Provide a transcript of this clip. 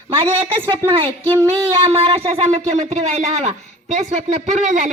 माझे एकच स्वप्न आहे की मी या महाराष्ट्राचा मुख्यमंत्री व्हायला हवा. ते स्वप्न पूर्ण झाले.